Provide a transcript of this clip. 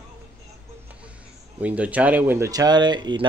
Windows Share, Windows Share y nada.